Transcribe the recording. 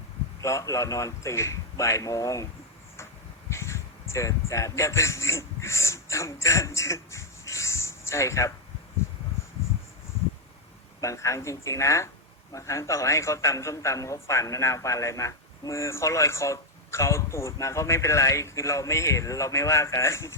เพราะเรานอนตื่นบ่ายโมง เจิดจาดเดี๋ยวเป็น ทำจาน ใช่ครับ บางครั้งจริง ๆ นะ บางครั้งต่อให้เขาตำส้มตำเขาฝานมะนาวฝานอะไรมา มือเขาลอยคอเขาตูดมาก็ไม่เป็นไร คือเราไม่เห็นเราไม่ว่ากัน